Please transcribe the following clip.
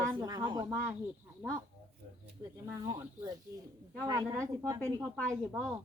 านกับเขาบ่มาเฮ็ดให้เนาะ เพื่อจะมาหอดเพื่อที่ เจ้าว่าแล้วสิพอเป็นพอไปอยู่บ่